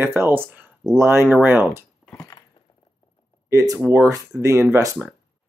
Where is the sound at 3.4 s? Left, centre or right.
Right.